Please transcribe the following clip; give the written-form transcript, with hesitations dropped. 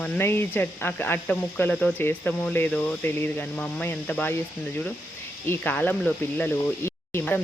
ఈ అట్ట ముక్కలతో చేస్తామో లేదో తెలియదు కానీ మా అమ్మ ఎంత బాగా చేస్తుందో చూడు. ఈ కాలంలో పిల్లలు ఈ.